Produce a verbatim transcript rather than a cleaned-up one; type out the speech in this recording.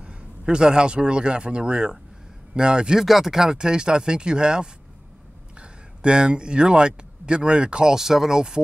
Here's that house we were looking at from the rear. Now, if you've got the kind of taste I think you have, then you're like getting ready to call seven oh four.